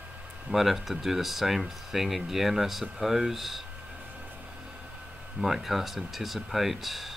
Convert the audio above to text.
Might have to do the same thing again, I suppose. Might cast Anticipate.